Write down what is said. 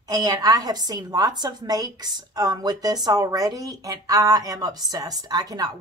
And I have seen lots of makes with this already, and I am obsessed. I cannot